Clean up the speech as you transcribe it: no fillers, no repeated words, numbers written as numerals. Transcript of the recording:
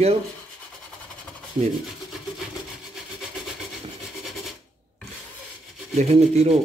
Miren. Déjenme tiro.